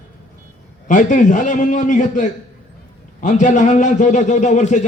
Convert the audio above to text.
काहीतरी झालं म्हणून आम्ही घेतलंय. आमच्या लहान लहान 14-14 वर्षाच्या.